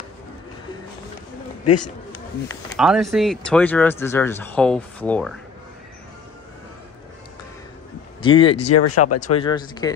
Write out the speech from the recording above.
This, honestly, Toys R Us deserves this whole floor. Did you ever shop at Toys R Us as a kid?